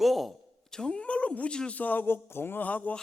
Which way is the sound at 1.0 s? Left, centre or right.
Left.